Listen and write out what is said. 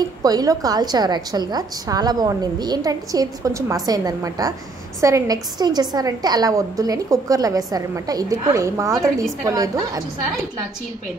పొయ్యిలో కాల్చారు. యాక్చువల్గా చాలా బాగుండింది. ఏంటంటే చేతి కొంచెం మసైందనమాట. సరే నెక్స్ట్ ఏం చేస్తారంటే అలా వద్దులేని కుక్కర్లో వేస్తారనమాట. ఇది కూడా ఏమాత్రం తీసుకోలేదు. చూసారా ఇట్లా చీలిపోయింది.